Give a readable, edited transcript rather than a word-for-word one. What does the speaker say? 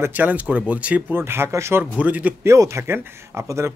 Challenge করে বলছি, পুরো ঢাকা শহর ঘুরে যদি পেয়েও থাকেন আপনাদের।